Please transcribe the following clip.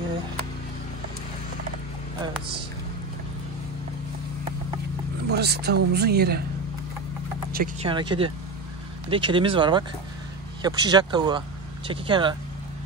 Evet. Burası tavuğumuzun yeri. Çekil kenara kedi. Bir de kedimiz var bak. Yapışacak tavuğa. Çekil kenara.